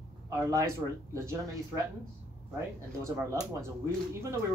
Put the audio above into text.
Our lives were legitimately threatened, right? And those of our loved ones. And we, even though we were